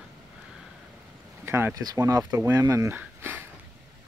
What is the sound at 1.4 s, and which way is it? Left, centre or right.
Speech, right.